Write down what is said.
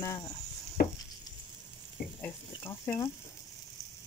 ¿Cómo se llama?